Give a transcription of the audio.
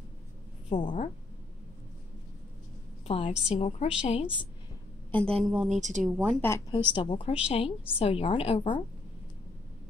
4, 5 single crochets, and then we'll need to do one back post double crochet. So yarn over,